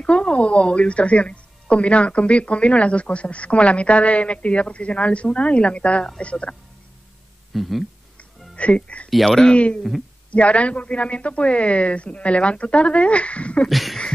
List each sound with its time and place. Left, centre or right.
0.0 s speech: left
7.5 s speech: centre
8.2 s music: left
9.1 s speech: centre
9.5 s speech: left
13.7 s speech: centre